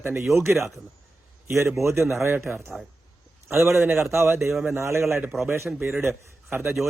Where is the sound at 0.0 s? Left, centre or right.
Right.